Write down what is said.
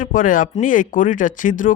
এরপরে আপনি এই কড়িটা ছিদ্র